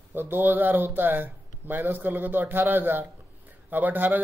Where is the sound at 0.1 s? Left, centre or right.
Right.